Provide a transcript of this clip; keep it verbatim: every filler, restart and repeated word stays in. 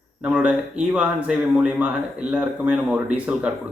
நம்மளோட இ வாகன் சேவை மூலியமாக எல்லாருக்குமே நம்ம ஒரு டீசல் கார்டு.